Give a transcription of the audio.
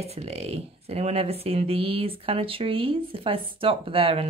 Italy. Has anyone ever seen these kind of trees? If I stop there and